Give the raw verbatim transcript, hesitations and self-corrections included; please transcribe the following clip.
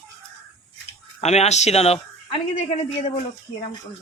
আমি আসছি, দাঁড়াও। আমি কিন্তু এখানে দিয়ে দেবো লক্ষ্মী, এরকম করলে।